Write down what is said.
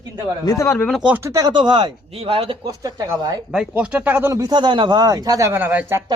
কিনতে পারবে। নিতে পারবে, মানে কষ্টের টাকা তো ভাই। জি ভাই, ওদের কষ্টের টাকা ভাই। ভাই, কষ্টের টাকা তো বৃথা যায় না ভাই। বৃথা যাবে না ভাই, চারটা।